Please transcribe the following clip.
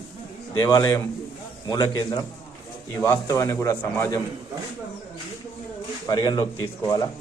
దేవాలయం మూల కేంద్రం. ఈ వాస్తవాన్ని కూడా సమాజం పరిగణలోకి తీసుకోవాలా.